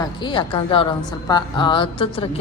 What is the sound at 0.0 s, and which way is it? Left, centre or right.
Speech, centre.